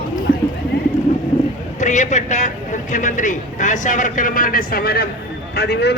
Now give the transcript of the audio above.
പ്രിയപ്പെട്ട മുഖ്യമന്ത്രി, ആശാവർക്കർമാരുടെ സമരം 13.